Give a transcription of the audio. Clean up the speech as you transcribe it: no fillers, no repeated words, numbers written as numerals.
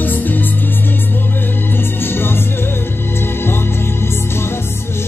Tristes nos momentos de prazer, amigos para sempre.